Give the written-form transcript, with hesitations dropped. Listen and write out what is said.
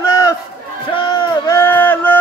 Chabelo.